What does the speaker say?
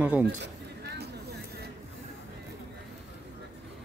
Rond.